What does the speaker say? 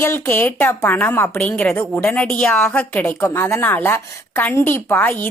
கேட்ட பணம் அப்படிங்கிறது உடனடியாக கிடைக்கும். அதனால கண்டிப்பா.